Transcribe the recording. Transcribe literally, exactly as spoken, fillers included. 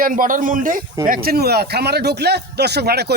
Border মুন্ডি vaccine খামারে ঢুকলে দর্শক ভাড়া।